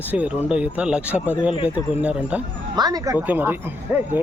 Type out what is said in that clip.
రెండో ఈత 1,10,000కి అయితే కొన్నారంట. ఓకే మరి.